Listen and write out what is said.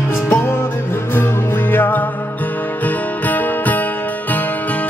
It's more than who we are.